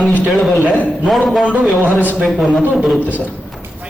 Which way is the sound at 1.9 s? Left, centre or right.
Left.